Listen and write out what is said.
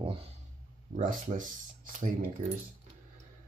Restless slave makers.